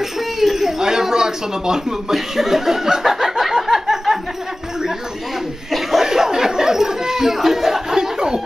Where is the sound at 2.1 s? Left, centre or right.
Centre.